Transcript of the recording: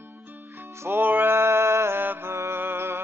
Forever.